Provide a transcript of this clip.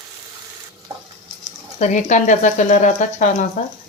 तर हे कांद्याचा कलर आता छान असा.